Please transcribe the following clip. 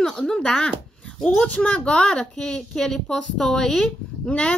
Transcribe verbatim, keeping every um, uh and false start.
Não, não dá. O último agora que, que ele postou aí, né?